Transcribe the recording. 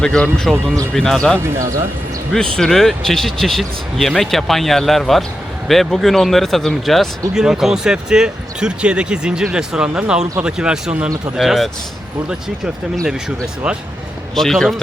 Görmüş olduğunuz binada Bu binada bir sürü çeşit çeşit yemek yapan yerler var. Ve bugün onları tadacağız. Bugünün Bakalım. konsepti Türkiye'deki zincir restoranların Avrupa'daki versiyonlarını tadacağız. Evet. Burada çiğ köftemin de bir şubesi var. Çiğ Bakalım.